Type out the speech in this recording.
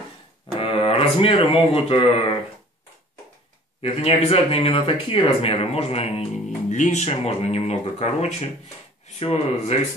Размеры могут... Это не обязательно именно такие размеры, можно длиннее, можно немного короче. Все зависит.